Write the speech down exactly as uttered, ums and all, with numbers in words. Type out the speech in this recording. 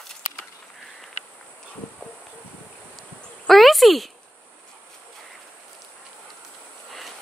Where is he?